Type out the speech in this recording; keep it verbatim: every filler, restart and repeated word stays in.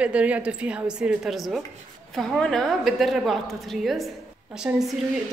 بيقدروا يقعدوا فيها ويصيروا يطرزوا. فهون بتدربوا على التطريز عشان يصيروا يقدروا.